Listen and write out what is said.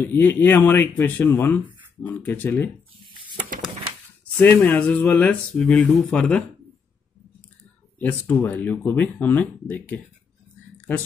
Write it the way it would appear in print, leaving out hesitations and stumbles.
ये हमारा इक्वेशन 1 मान के चलिए। Same as usual as we will do for the S2 value को भी हमने देखे।